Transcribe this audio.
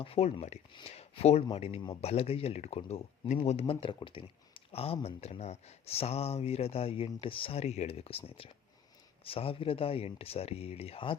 Fold ಮಾಡಿ. Fold ಮಾಡಿ ನಿಮ್ಮ ಬಲಗೈಯಲ್ಲಿ ಹಿಡ್ಕೊಂಡು ನಿಮಗೊಂದು ಮಂತ್ರ ಕೊಡ್ತೀನಿ. ಆ ಮಂತ್ರನ 1008 ಸಾರಿ ಹೇಳಬೇಕು ಸ್ನೇಹಿತರೆ. 1008 ಸಾರಿ ಹೇಳಿ ಆದ.